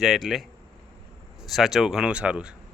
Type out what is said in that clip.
જાય એટલે સાચવવું ઘણું સારું.